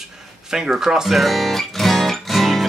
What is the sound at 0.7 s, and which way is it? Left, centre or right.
Speech, centre.